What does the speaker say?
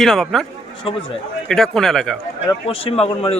কি নাম আপনার? সবুজ রায়। এটা কোন এলাকা? এটা পশ্চিম বাগুনমারি।